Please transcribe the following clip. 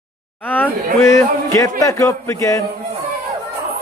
I will get back up again.